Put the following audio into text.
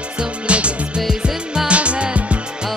Some living space in my head.